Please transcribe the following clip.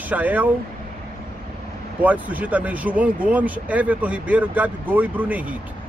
Michael, pode surgir também João Gomes, Everton Ribeiro, Gabigol e Bruno Henrique.